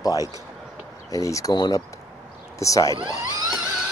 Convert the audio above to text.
Bike, and he's going up the sidewalk.